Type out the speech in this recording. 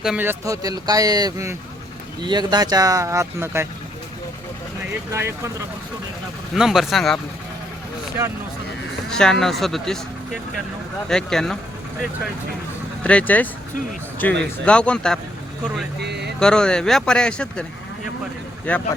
कमी जास्त होतील काय? एक दहाच्या आतनं काय? नाही, एक 10, एक 15 पण सोड, एक 10 पण. नंबर सांगा आपला. 9637. 9637. 91. 91. 43 24. 43 24. 24. गाव कोणतं आहे आपलं? करोळे. करोळे. व्यापारी आहे, शेतकरी? व्यापारी. व्यापारी.